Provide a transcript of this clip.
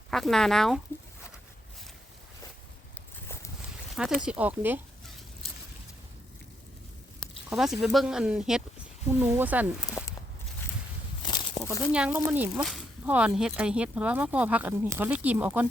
ผักหน้าหนาว หาแต่สิออกเด้ ข้อยว่าสิไปเบิ่งอันเห็ดหูหนูว่าซั่น ข้อยก็เลยย่างลงมานี่ มาพ้อเห็ด ไอ้เห็ด เพราะว่ามาพ้อผักอันนี้ ข้อยเลยกิมออกก่อน